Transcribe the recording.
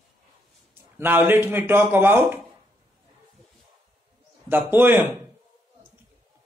Now let me talk about the poem.